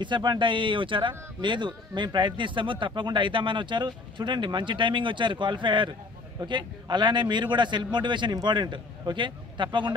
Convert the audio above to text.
Disappoint అయ్యి వచ్చారా? లేదు, మేము ప్రయత్నిస్తాము, తప్పకుండా అవుతామని వచ్చారు. చూడండి, మంచి టైమింగ్ వచ్చారు, క్వాలిఫై అయ్యారు. ఓకే, అలానే మీరు కూడా self motivation important. Okay, తప్పకుండా.